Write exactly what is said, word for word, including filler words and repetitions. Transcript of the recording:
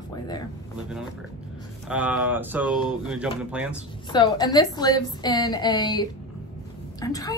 Halfway there. Living on a prayer. Uh, so you gonna jump into plans? So, and this lives in a, I'm trying